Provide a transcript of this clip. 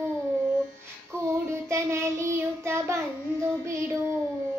ಕೂಡುತ್ತ ನಲಿಯುತ್ತ ಬಂದು ಬಿಡು.